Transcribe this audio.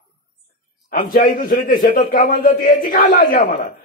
आमची आई दुसऱ्याच्या शेतात कामाला जाते याची काय लाज आहे आम्हाला?